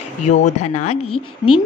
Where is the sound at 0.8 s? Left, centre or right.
Left.